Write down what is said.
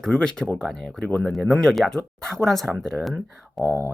교육을 시켜볼 거 아니에요. 그리고 능력이 아주 탁월한 사람들은